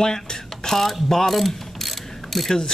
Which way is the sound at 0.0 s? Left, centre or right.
Left.